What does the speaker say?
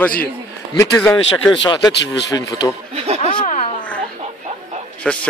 Vas-y, mettez-en chacun sur la tête, je vous fais une photo. Ça, c'est